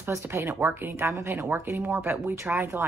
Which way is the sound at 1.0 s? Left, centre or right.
Right.